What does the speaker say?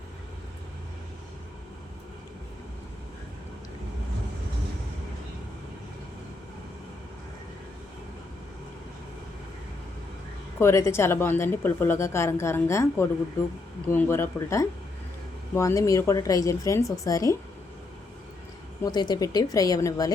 కూర అయితే చాలా బాగుందండి. పుల్ల పుల్లగా కారం కారంగా కోడిగుడ్డు గోంగూర పుల్ట బాగుంది. మీరు కూడా ట్రై చేయండి ఫ్రెండ్స్ ఒకసారి. మూత అయితే పెట్టి ఫ్రై అవనివ్వాలి.